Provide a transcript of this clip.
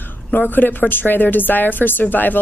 Nor could it portray their desire for survival.